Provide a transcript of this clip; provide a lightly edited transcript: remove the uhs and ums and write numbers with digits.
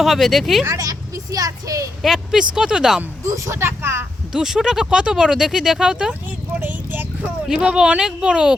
হবে দেখি। আর এক পিসই আছে। এক পিস কত দাম? 200 টাকা। 200 টাকা। কত বড় দেখি, দেখাও তো। অনেক বড়, এই দেখো। ই বাবা, অনেক বড়।